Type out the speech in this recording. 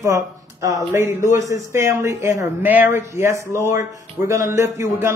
For Lady Lewis's family and her marriage. Yes, Lord, we're going to lift you. We're going